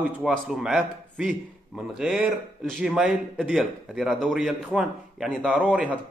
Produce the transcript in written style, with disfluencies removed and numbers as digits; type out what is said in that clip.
يتواصلوا معاك فيه من غير الجيميل ديالك. هذه راه دورية الاخوان، يعني ضروري هاد.